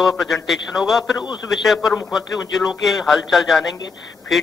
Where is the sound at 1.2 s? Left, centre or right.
Left.